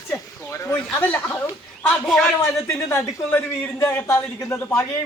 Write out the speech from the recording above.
ഛെ, പോയി. അതല്ല, ആ ഘോരവനത്തിന്റെ നടുക്കുള്ള ഒരു വീടിന്റെ അകത്താണ് ഇരിക്കുന്നത്. പഴയ.